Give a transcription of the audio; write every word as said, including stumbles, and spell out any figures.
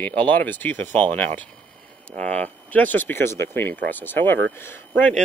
A lot of his teeth have fallen out. Uh, that's just because of the cleaning process. However, right in